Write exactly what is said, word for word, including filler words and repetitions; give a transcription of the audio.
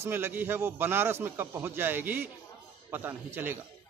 में लगी है वो बनारस में कब पहुंच जाएगी पता नहीं चलेगा।